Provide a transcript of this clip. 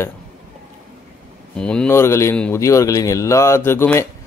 முன்னோர்களின் முதியோர்களின் எல்லாத்துக்குமே.